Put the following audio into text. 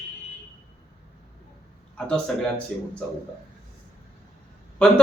आता सगळ्यात शेवटचा मुद्दा.